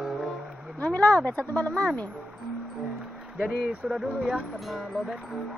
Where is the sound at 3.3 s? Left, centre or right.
Centre.